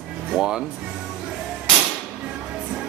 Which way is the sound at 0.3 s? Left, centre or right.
Centre.